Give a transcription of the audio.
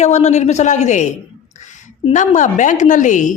ನಿರ್ಮಿಸಲಾಗಿದೆ. ನಮ್ಮ ಬ್ಯಾಂಕ್ನಲ್ಲಿ.